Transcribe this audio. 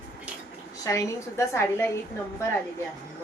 Shining सुद्धा साडीला एक number आलेली आहे.